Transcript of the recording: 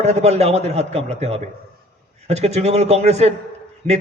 পাঠাতে পারলে আমাদের হাত কামড়াতে হবে। আজকে তৃণমূল কংগ্রেসের।